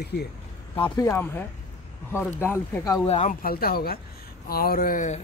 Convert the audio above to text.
देखिए काफ़ी आम है और डाल फेंका हुआ है, आम फलता होगा। और।